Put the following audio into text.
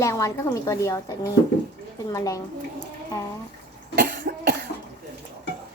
ลงวันก็คือมีตัวเดียว แต่นี่เป็นแมลงแท้